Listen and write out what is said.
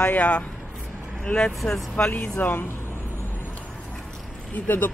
A ja lecę z walizą. Idę do